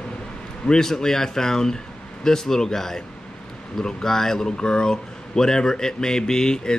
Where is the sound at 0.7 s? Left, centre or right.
Centre.